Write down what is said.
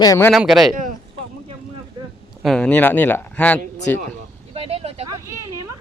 แม่เมื่อน้ำก็ได้ เออ บอกมึงจะเมื่อเด้อ เออ นี่ละนี่ละห้าสิ ไปได้รถจาก เอาอีนี่มัน